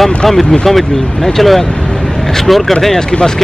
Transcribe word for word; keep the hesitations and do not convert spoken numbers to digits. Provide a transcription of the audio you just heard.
Come come with me, come with me. मैं चलो explore करते हैं इसके पास।